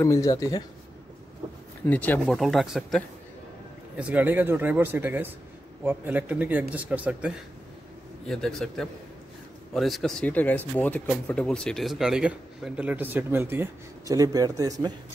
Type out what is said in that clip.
मिल जाती है। नीचे आप बोतल रख सकते हैं। इस गाड़ी का जो ड्राइवर सीट है गाइस वो आप इलेक्ट्रॉनिक एडजस्ट कर सकते हैं, ये देख सकते हैं आप। और इसका सीट है गाइस बहुत ही कंफर्टेबल सीट है इस गाड़ी का, वेंटिलेटर सीट मिलती है। चलिए बैठते हैं इसमें।